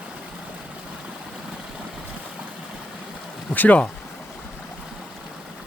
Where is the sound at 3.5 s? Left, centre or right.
Left.